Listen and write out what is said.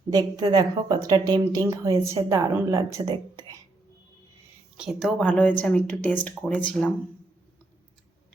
দেখতে দেখো কতটা টেম্পটিং হয়েছে, দারুণ লাগছে দেখতে, খেতেও ভালো হয়েছে। আমি একটু টেস্ট করেছিলাম।